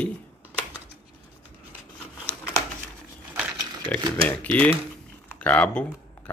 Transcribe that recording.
O que é que vem aqui? Cabo.